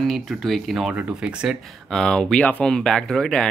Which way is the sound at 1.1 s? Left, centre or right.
Centre.